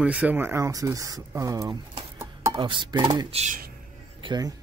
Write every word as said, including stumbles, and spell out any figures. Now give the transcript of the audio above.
twenty-seven ounces um, of spinach. Okay.